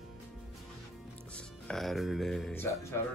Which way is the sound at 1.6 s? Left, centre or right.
Centre.